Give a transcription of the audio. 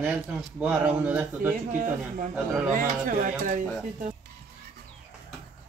Nelson, voy a agarrar uno de estos dos chiquitos, el otro lo vamos a agarrar.